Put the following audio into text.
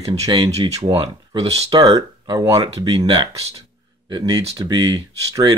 Can change each one. For the start, I want it to be next. It needs to be straight.